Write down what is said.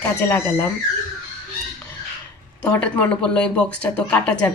কাজে লাগালাম। তো হঠাৎ মনে পড়লো এই বক্সটা তো কাটা যাবে।